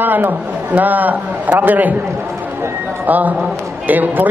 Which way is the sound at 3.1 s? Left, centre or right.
Right.